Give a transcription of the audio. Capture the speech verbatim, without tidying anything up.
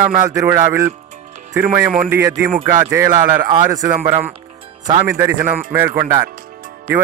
நாள் திருவிழாவில் திருமயம் ஒன்றிய திமுக செயலாளர் ஆறு சிதம்பரம் சாமி தரிசனம் மேற்கொண்டார். இவர்.